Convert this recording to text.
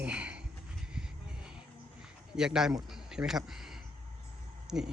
แยกได้หมดเห็นไหมครับ นี่